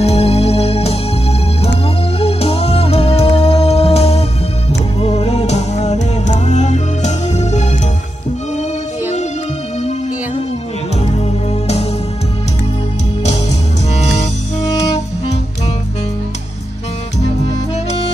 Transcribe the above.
零。